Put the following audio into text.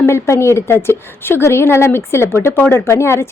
Melt பண்ணி எடுத்தாச்சு. சுகரையும் நல்லா மிக்சியில் போட்டு பவுடர் பண்ணி அரைச்சி.